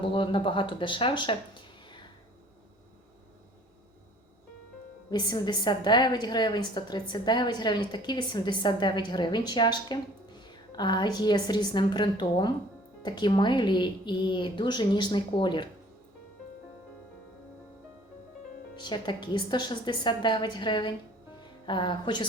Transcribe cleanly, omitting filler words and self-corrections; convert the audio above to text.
Було набагато дешевше. 89 гривень, 139 гривень, такі 89 гривень чашки. Є з різним принтом, такі милі і дуже ніжний колір. Ще такі 169 гривень. Хочу